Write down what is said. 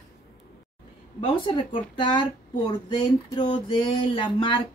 Vamos a recortar por dentro de la marca.